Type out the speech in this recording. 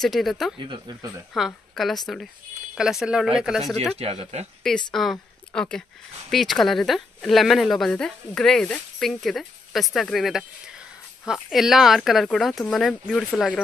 City ಇರುತ್ತಾ? ಇದು ಇರ್ತದೆ. ಹಾಂ, ಕಲರ್ಸ್ ನೋಡಿ, ಕಲರ್ಸ್ ಎಲ್ಲ ಒಳ್ಳೊಳ್ಳೆ ಕಲರ್ಸ್ ಇರುತ್ತೆ. GST ಆಗುತ್ತೆ. ಪೀಸ್. ಹಾಂ, okay. Peach colour ಇದೆ, ಲೆಮನ್ ಎಲ್ಲೋ ಬಂದಿದೆ, ಗ್ರೇ ಇದೆ, ಪಿಂಕ್ ಇದೆ, ಪಿಸ್ತಾ ಗ್ರೀನ್ ಇದೆ. ಹಾಂ, ಎಲ್ಲ ಆರು ಕಲರ್ ಕೂಡ ತುಂಬಾ ಬ್ಯೂಟಿಫುಲ್ ಆಗಿರೋ.